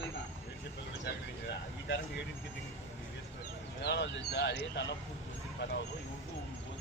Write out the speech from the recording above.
ఈ కరెంట్ ఏడింటికి. ఏమన్నా తెలుసా? అదే తలపు పని అవ్వదు.